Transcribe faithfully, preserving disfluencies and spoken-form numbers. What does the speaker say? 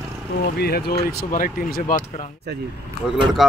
तो अभी है जो एक सौ बारह टीम से बात करांगे। अच्छा जी। और एक लड़का।